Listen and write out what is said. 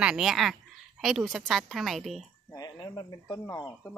นาดนี้อะให้ดูชัดๆทางไหนดี ไหนอันนั้นมันเป็นต้นหน่อขึ้นมา